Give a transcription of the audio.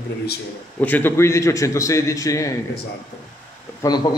Previsione. O 115 o 116. Esatto. Fanno un po' come